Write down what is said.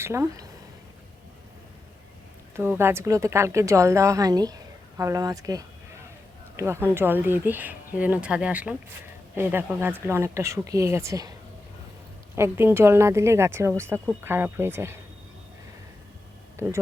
আসলাম। তো গাছগুলোতে কালকে জল দেওয়া হয়নি, ভাবলাম আজকে একটু এখন জল দিয়ে দিই, এই জন্য ছাদে আসলাম। এই দেখো গাছগুলো অনেকটা শুকিয়ে গেছে, একদিন জল না দিলে গাছের অবস্থা খুব খারাপ হয়ে যায়। তো।